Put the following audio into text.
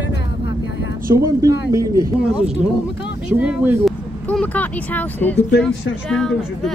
I don't know how happy I am. So when Beatlemania, let us know. So what we're Paul McCartney's house is the Bay Sash windows.